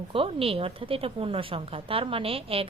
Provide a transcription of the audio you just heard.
অঙ্ক নেই, অর্থাৎ এটা পূর্ণ সংখ্যা। তার মানে 1।